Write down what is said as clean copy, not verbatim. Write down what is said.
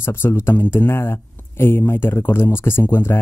Absolutamente nada. Maite, recordemos que se encuentra